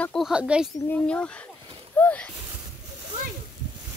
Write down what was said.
Nakuha, guys, tingnan nyo.